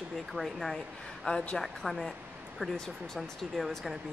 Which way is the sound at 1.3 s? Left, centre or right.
Left.